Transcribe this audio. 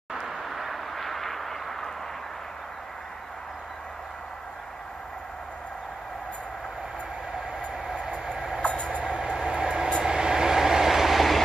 (no speech)